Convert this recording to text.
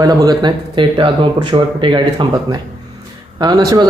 बघत नाहीत, थेट आदमापूरशिवाय कुठे गाडी थांबत नाही. नशिबात.